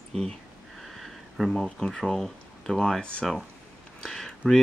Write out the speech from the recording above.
the remote control device. So really.